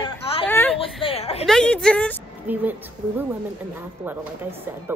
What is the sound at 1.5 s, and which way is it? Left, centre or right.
Speech, centre.